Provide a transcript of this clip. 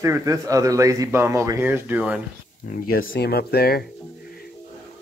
See what this other lazy bum over here is doing. You guys see him up there?